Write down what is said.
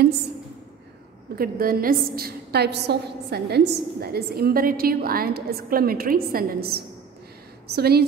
Look at the next types of sentence, that is imperative and exclamatory sentence. So when you